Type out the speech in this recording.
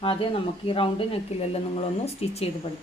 ആദ്യം നമുക്ക് ഈ റൗണ്ട് നെക്കിലെല്ലാം നിങ്ങളൊന്ന് സ്റ്റിച്ച് ചെയ്ത് പഠിക്കും.